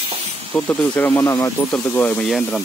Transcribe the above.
தூத்துறதுக்கு சிரமம்னா அந்த மாதிரி தூத்துறதுக்கு இயந்திரம்.